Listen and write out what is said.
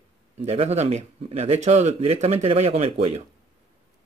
Del brazo también. Mira, de hecho, directamente le vais a comer cuello.